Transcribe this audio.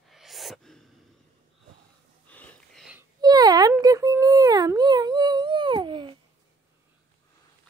Yeah, I'm definitely am. Yeah.